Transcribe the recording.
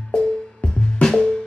(no speech)